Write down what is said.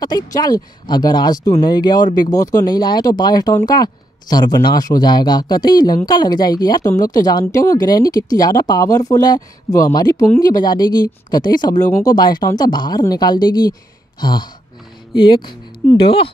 कतई चल, अगर आज तू नहीं गया और बिग बॉस को नहीं लाया तो बायस टाउन का सर्वनाश हो जाएगा, कतई लंका लग जाएगी यार। तुम लोग तो जानते हो ग्रैनी कितनी ज़्यादा पावरफुल है, वो हमारी पुंगी बजा देगी, कतई सब लोगों को बायस टाउन से बाहर निकाल देगी। हाँ 1 2।